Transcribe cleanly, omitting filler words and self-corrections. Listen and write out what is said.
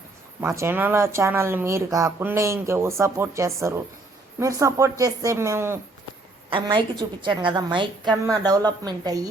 మా ఛానల్ని మీరు కాకుండా ఇంకెవరు సపోర్ట్ చేస్తారు? మీరు సపోర్ట్ చేస్తే మేము ఆ మైక్ చూపించాను కదా, మైక్ కన్నా డెవలప్మెంట్ అయ్యి.